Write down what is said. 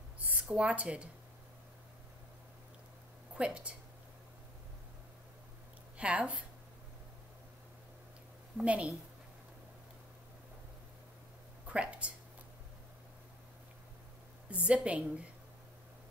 Squatted, quipped, have, many, crept, zipping.